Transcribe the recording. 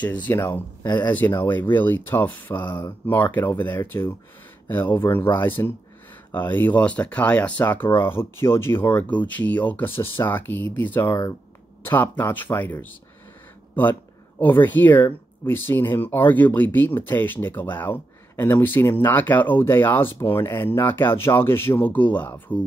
Is, you know, as you know, a really tough market over there too, over in Rizin. He lost to Kai Asakura, Kyoji Horiguchi, Oka Sasaki. These are top-notch fighters. But over here, we've seen him arguably beat Mateusz Nicolau, and then we've seen him knock out Ode Osbourne and knock out Zhalgas Zhumagulov, who